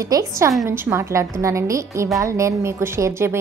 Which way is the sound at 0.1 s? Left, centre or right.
Right.